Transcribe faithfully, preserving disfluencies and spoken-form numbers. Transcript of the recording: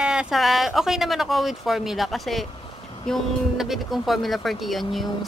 Sa, okay naman ako with formula kasi yung nabili kong formula for Kion, yung